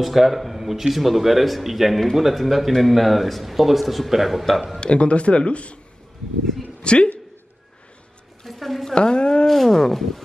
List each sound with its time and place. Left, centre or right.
0.0 s speech: centre
4.7 s speech: left
6.8 s a woman's voice: left
8.5 s a sound: centre
8.9 s speech: left
9.5 s a sound: centre